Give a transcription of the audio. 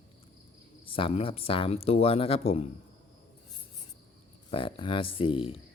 สำหรับ 3 ตัวนะครับผม 854